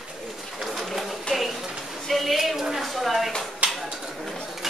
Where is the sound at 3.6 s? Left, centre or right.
Right.